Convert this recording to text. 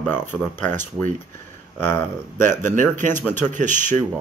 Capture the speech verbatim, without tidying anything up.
About for the past week, uh, that the near kinsman took his shoe off.